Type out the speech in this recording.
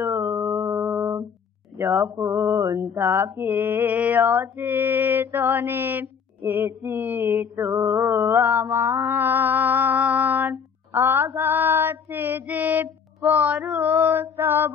যখন থাকে অচেতনে এ চিত্ত আমার, আঘাত যে পরস্তব।